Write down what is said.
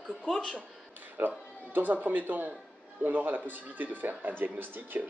Que coach. Alors, dans un premier temps, on aura la possibilité de faire un diagnostic.